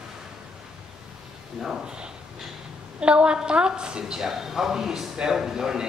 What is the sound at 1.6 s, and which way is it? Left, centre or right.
A woman's voice, centre.